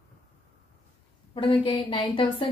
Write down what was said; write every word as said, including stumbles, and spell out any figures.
ഇവിടെ നോക്കിയാൽ nine thousand.